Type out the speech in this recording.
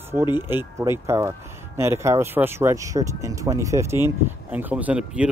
48 brake power. Now the car was first registered in 2015 and comes in a beautiful